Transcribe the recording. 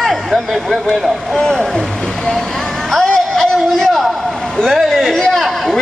နမ့ၢ်ဘှဲဘှဲနီၤ. ဝံၤလံ, လဲၤ, ဝံ